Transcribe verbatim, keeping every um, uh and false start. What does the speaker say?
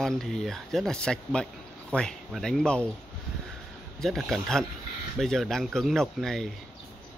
Con thì rất là sạch bệnh, khỏe và đánh bầu rất là cẩn thận. Bây giờ đang cứng nộc này.